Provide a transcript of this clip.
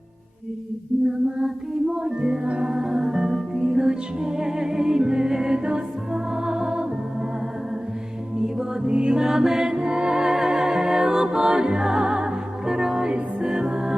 Рідна мати моя, ти ночей не доспала і водила мене у поля край села.